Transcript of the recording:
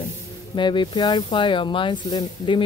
May we purify our mind's limited.